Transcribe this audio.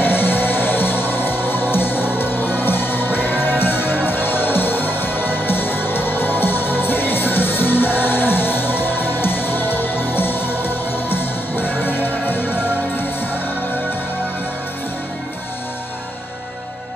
Takes us tonight. Wherever love takes us.